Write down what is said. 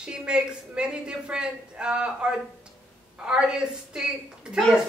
She makes many different artistic. Tell us